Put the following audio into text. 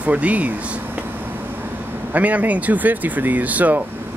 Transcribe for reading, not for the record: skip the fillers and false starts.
For these. I mean, I'm paying $250 for these, so.